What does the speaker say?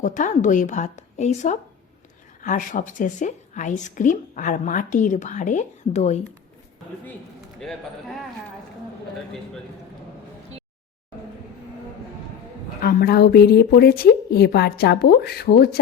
কোথা দই ভাত, এইসব। আর সবশেষে আইসক্রিম আর মাটির ভাঁড়ে দই। আমরাও বেরিয়ে পড়েছি, এবার যাব সোজা।